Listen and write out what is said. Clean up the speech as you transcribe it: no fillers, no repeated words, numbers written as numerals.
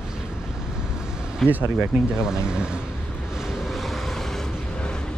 ये सारी बैठने की जगह बनाई हुई है।